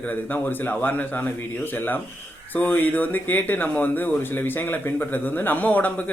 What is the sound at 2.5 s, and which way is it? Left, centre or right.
A man's voice, left.